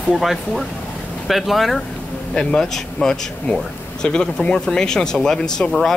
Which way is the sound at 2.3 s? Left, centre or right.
Centre.